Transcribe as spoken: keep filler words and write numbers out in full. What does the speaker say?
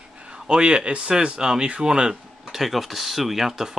Oh yeah, it says um, if you wanna take off the suit, you have to